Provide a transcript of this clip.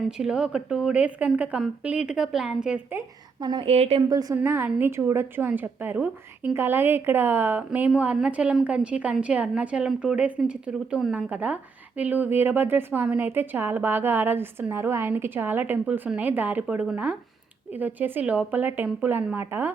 కంచిలో ఒక 2 డేస్ కనుక కంప్లీట్గా ప్లాన్ చేస్తే మనం ఏ టెంపుల్స్ ఉన్నా అన్నీ చూడొచ్చు అని చెప్పారు. ఇంకా అలాగే ఇక్కడ మేము అరుణాచలం కంచి, కంచి అరుణాచలం 2 డేస్ నుంచి తిరుగుతూ ఉన్నాం కదా. వీళ్ళు వీరభద్ర స్వామిని అయితే చాలా బాగా ఆరాధిస్తున్నారు. ఆయనకి చాలా టెంపుల్స్ ఉన్నాయి దారి పొడుగునా. ఇది వచ్చేసి లోపల టెంపుల్ అన్నమాట.